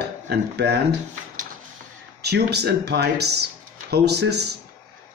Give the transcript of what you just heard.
And band, tubes and pipes, hoses.